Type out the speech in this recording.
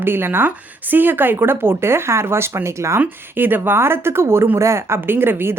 அப்படி இல்லைன்னா சீகக்காய் கூட போட்டு ஹேர் வாஷ் பண்ணிக்கலாம். இதை வாரத்துக்கு ஒரு முறை அப்படிங்கிற வீதம்.